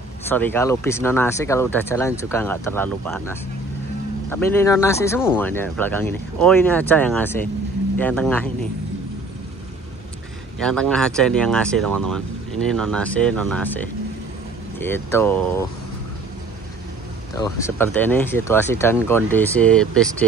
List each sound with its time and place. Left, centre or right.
0.3 s speech: centre
10.6 s speech: centre
11.9 s speech: right
12.6 s speech: centre
17.4 s speech: centre